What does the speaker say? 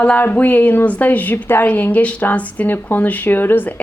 Bu yayınımızda Jüpiter Yengeç transitini konuşuyoruz.